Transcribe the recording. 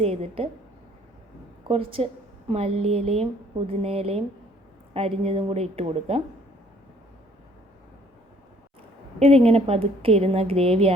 ചെയ്തിട്ട് കുറച്ച് മല്ലിയിലയും പുതിനയിലയും അരിഞ്ഞതും കൂടെ ഇട്ട് കൊടുക്കാം. ഇതിങ്ങനെ പതുക്കെ ഇരുന്ന ഗ്രേവി.